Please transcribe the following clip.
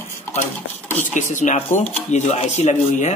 और कुछ केसेस में आपको ये जो आईसी लगी हुई है।